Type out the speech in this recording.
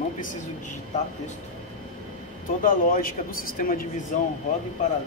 Não preciso digitar texto. Toda a lógica do sistema de visão roda em paralelo.